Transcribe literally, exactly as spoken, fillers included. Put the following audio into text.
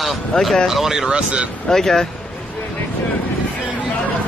Okay. I don't want to get arrested. Okay.